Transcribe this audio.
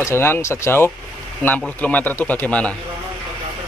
Perjalanan sejauh 60 km itu bagaimana.